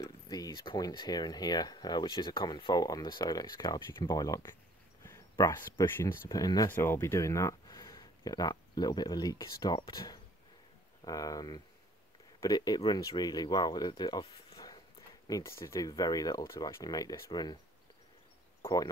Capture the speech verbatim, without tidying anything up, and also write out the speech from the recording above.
These points here and here, uh, which is a common fault on the Solex carbs. You can buy like brass bushings to put in there, so I'll be doing that, get that little bit of a leak stopped. Um, but it, it runs really well. I've needed to do very little to actually make this run quite